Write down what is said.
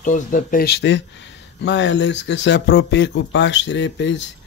Toți de pește, mai ales că se apropie cu pași repezi.